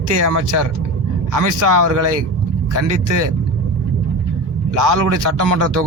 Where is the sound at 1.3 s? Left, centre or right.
Right.